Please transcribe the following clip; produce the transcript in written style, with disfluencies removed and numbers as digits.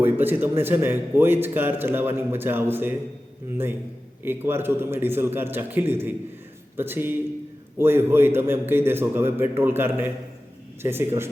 હોય પછી તમને છે ને કોઈ જ કાર ચલાવવાની મજા આવશે નહીં. એકવાર જો તમે ડીઝલ કાર ચાખી લીધી પછી ઓય હોય, તમે એમ કહી દેશો કે હવે પેટ્રોલ કારને જય શ્રી કૃષ્ણ.